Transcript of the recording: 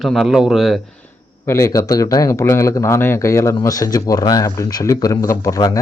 நல்ல ஒரு வேலையை கற்றுக்கிட்டேன், எங்கள் பிள்ளைங்களுக்கு நானே என் கையால் இனிமேல் செஞ்சு போடுறேன் அப்படின்னு சொல்லி பெருமிதம் படுறாங்க.